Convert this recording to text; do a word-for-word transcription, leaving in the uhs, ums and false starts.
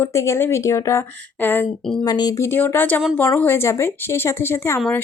করতে গেলে ভিডিওটা মানে ভিডিওটাও যেমন বড় হয়ে যাবে, সেই সাথে সাথে আমার।